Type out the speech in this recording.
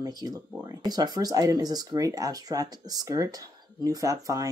Make you look boring. Okay, so our first item is this great abstract skirt, Nufab Find.